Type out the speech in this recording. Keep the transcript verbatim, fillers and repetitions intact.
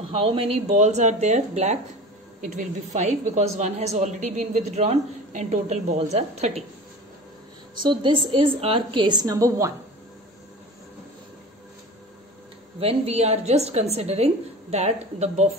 How many balls are there black? It will be five because one has already been withdrawn and total balls are thirty. So this is our case number one. When we are just considering that the